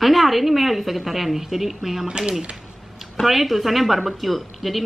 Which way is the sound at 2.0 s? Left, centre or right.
Right.